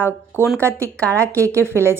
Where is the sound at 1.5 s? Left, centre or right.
Right.